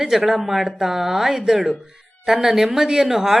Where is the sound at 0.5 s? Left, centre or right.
Right.